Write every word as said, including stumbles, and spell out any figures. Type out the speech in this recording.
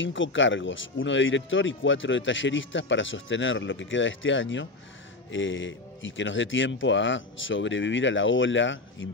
Cinco cargos, uno de director y cuatro de talleristas para sostener lo que queda de este año eh, y que nos dé tiempo a sobrevivir a la ola.